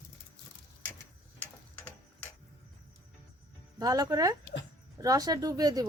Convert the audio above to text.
ভালো করে রসে ডুবিয়ে দিব।